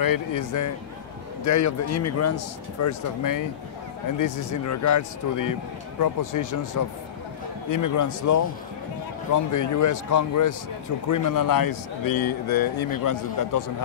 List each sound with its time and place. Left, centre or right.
0.0 s speech: left